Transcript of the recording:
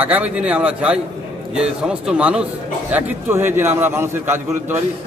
আগামী দিনে আমরা চাই যে সমস্ত মানুষ একত্রিত হয়ে যেন আমরা মানুষের কাজ করে দিতে পারি।